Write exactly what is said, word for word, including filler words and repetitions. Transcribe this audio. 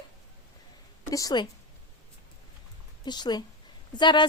Пішли. Пішли. Зараз.